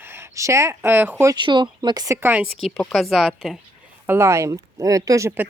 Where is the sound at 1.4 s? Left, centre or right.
Right.